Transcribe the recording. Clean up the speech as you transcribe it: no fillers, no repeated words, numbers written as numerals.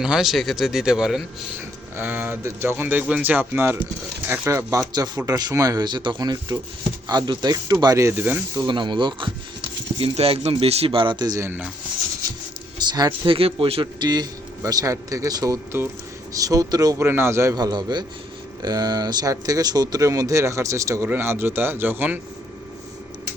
হয় সেক্ষেত্রে দিতে পারেন। যখন দেখবেন যে আপনার একটা বাচ্চা ফোটার সময় হয়েছে, তখন একটু আর্দ্রতা একটু বাড়িয়ে দেবেন তুলনামূলক, কিন্তু একদম বেশি বাড়াতে যান না। 60 থেকে 65 বা 60 থেকে 70, 70-এর উপরে না যায় ভালো হবে। 60 থেকে 70-এর মধ্যেই রাখার চেষ্টা করবেন আর্দ্রতা। যখন।